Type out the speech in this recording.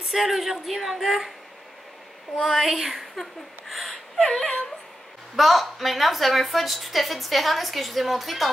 Seul aujourd'hui, mon gars? Ouais. Je l'aime. Bon, maintenant vous avez un fudge tout à fait différent de ce que je vous ai montré tantôt.